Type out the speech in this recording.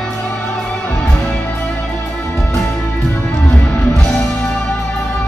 (no speech)